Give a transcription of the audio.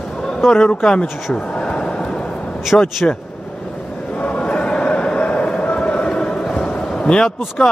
Дергай руками чуть-чуть. Четче. Не отпускай.